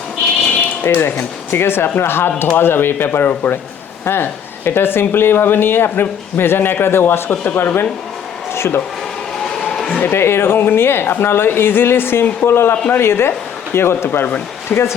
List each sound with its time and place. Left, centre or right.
0.8 s speech: left
9.5 s a sound: centre
10.0 s speech: left
14.7 s speech: left